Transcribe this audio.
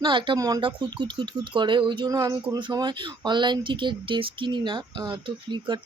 না একটা মনটা খুঁতখুত খুঁতখুত করে। ওই জন্য আমি কোনো সময় অনলাইন থেকে ড্রেস কিনি না। তো ফ্লিপকার্ট।